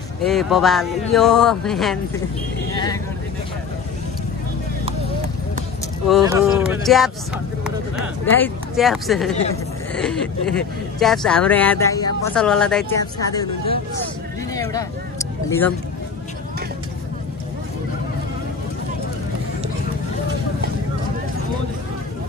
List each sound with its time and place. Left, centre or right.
0.2 s speech: centre
2.7 s speech: centre
6.0 s speech: centre
14.5 s a sound: centre